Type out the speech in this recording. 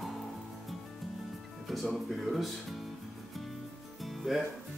Nefes alıp veriyoruz. Ve